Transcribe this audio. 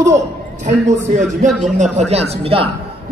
잘못 세워지면 용납하지 않습니다.